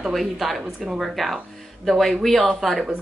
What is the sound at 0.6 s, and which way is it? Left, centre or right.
Speech, centre.